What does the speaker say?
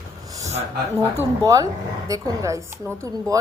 নতুন বল দেখুন গাইস, নতুন বল।